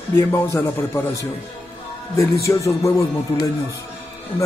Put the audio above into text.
Bien, vamos a la preparación. Deliciosos huevos motuleños. Una